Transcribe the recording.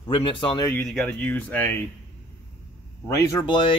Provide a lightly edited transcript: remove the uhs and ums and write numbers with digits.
remnants on there, you either got to use a razor blade.